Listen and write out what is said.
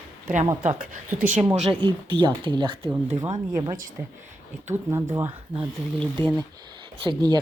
Прямо так. Тут ще може і п'ятий лягти. Он диван є, бачите? І тут на дві людини. Сьогодні я.